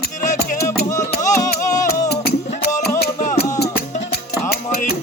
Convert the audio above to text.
রেখে বলো, বলো না আমায়।